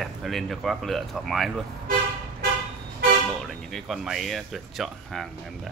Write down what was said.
Lên cho các bác lựa thoải mái luôn. Toàn bộ là những cái con máy tuyển chọn hàng em đã.